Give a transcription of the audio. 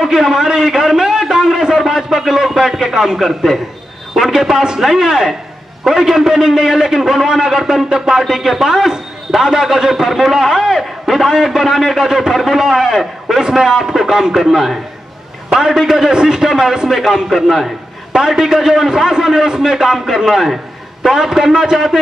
कि हमारे ही घर में कांग्रेस और भाजपा के लोग बैठ के काम करते हैं, उनके पास नहीं है कोई कैंपेनिंग नहीं है, लेकिन गोंडवाना गणतंत्र पार्टी के पास दादा का जो फार्मूला है, विधायक बनाने का जो फार्मूला है, उसमें आपको काम करना है। पार्टी का जो सिस्टम है उसमें काम करना है, पार्टी का जो अनुशासन है उसमें काम करना है। तो आप करना चाहते हैं।